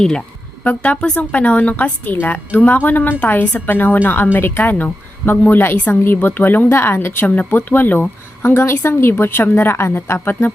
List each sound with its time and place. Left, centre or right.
0.6 s a woman's voice: left